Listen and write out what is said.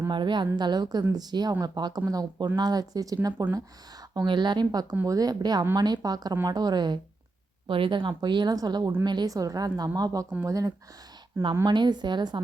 அந்த அளவுக்கு இருந்துச்சு. அவங்கள பார்க்கும்போது அவங்க பொண்ணாக சின்ன பொண்ணு, அவங்க எல்லாரையும் பார்க்கும்போது அப்படியே அம்மனே பார்க்குற மாட்டம் ஒரு ஒரு இதை நான் பொய்யெல்லாம் சொல்ல, உண்மையிலேயே சொல்கிறேன். அந்த அம்மாவை பார்க்கும்போது எனக்கு அந்த அம்மனே சேலை.